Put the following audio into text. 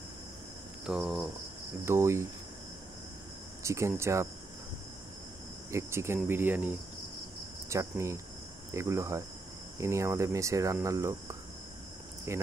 তো দই, চিকেন চাপ, এক চিকেন বিরিয়ানি, চাটনি এগুলো হয়। ইনি আমাদের মেসের রান্নার লোক।